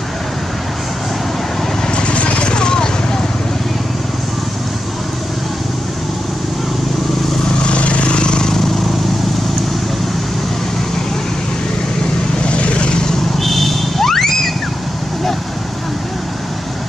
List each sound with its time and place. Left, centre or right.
2.0 s vehicle: left
7.7 s vehicle: left
12.4 s vehicle: left
13.4 s a sound: centre